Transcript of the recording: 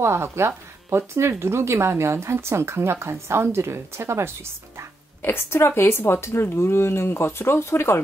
하고요. 버튼을 누르기만 하면 한층 강력한 사운드를 체감할 수 있습니다. Extra bass 버튼을 누르는 것으로 소리가